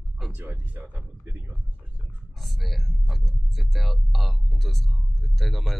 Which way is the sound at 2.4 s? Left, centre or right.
Centre.